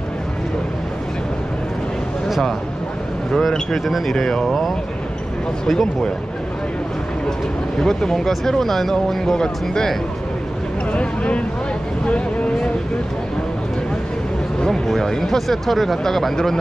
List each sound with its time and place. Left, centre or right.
3.3 s speech: centre
5.7 s speech: centre
7.8 s speech: centre
10.9 s speech: left
12.1 s vehicle: left
14.9 s speech: centre